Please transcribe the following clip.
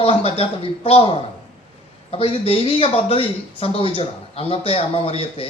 പറ്റാത്ത വിപ്ലവമാണ്. അപ്പോൾ ഇത് ദൈവിക പദ്ധതി സംഭവിച്ചതാണ്. അന്നത്തെ അമ്മ മറിയത്തെ.